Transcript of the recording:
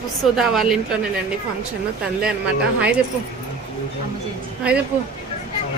సుధా వాళ్ళ ఇంట్లోనేనండి ఫంక్షన్, తందే అనమాట. హాయ్ చెప్పు, హాయ్ చెప్పు.